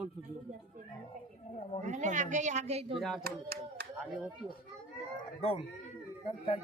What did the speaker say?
মানে আগেই আগেই। একদম।